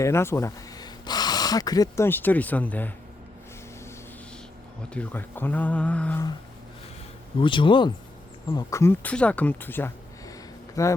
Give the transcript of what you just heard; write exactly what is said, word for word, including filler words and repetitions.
개나 소나 다 그랬던 시절이 있었는데 어디로 갈 거나. 요즘은 뭐 금투자 금투자. 그다음에.